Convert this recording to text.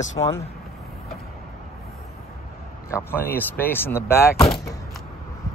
This one got plenty of space in the back.